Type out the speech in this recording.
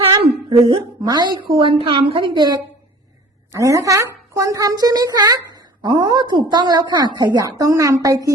ำหรือไม่ควรทำคะเด็กๆอะไรนะคะ ควรทำใช่ไหมคะอ๋อถูกต้องแล้วค่ะ ขยะต้องนำไปทิ้ง